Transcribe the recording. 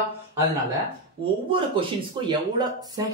அதனால ஒவ்வொரு கொஸ்டின்ஸ்க்கும் எவ்வளவு